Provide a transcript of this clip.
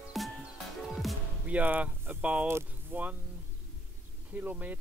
We are about 1 kilometer.